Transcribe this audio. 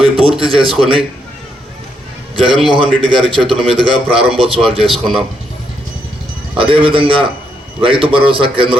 అవి పూర్తి చేసుకొని జగన్మోహన్ రెడ్డి గారి చేతుల మీదుగా ప్రారంభోత్సవాలు చేసుకున్నాం. అదేవిధంగా రైతు భరోసా కేంద్రాలు.